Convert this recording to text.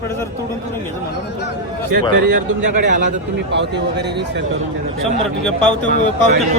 जर तोडून तोडून घ्यायचं म्हणलं ना. शेतकरी जर तुमच्याकडे आला तर तुम्ही पावती वगैरे रजिस्टर करून देता? 100% पावते पावते.